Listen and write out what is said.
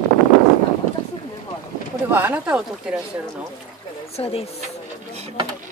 これはあなたを撮ってらっしゃるの？そうです。